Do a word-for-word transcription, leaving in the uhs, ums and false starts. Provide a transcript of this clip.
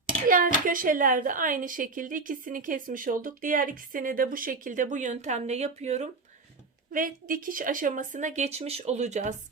Diğer köşelerde aynı şekilde ikisini kesmiş olduk. Diğer ikisini de bu şekilde bu yöntemle yapıyorum. Ve dikiş aşamasına geçmiş olacağız.